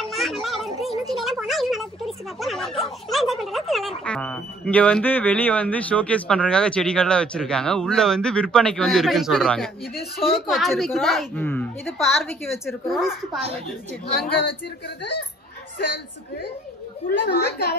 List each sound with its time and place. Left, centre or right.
0.0 s children playing: centre
0.7 s a sound: centre
4.0 s speech: centre
17.1 s a woman's voice: left